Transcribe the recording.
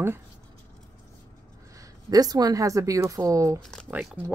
This one has a beautiful, like,